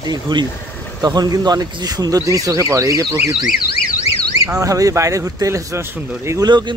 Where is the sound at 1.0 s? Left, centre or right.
Right.